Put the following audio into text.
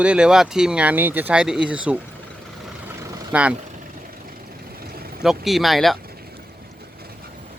ได้เลยว่าทีมงานนี้จะใช้อีซูซุ นาน ล็อกกี้มาอีกแล้ว